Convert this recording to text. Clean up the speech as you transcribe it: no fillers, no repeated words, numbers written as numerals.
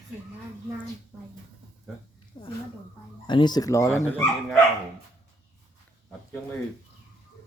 เสียงานนานไป ฮะ เสียมาโดนไป อันนี้สึกล้อแล้วนะครับ เริ่มเฮ็ดงานครับผม อัดเครื่องได้